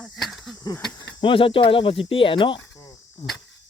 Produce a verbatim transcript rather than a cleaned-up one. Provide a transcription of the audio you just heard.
โอ้ยสาวจ้อยแล้วพอสิเตี้ยเนาะ